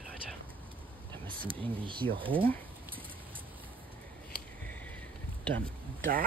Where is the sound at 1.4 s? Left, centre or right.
Centre.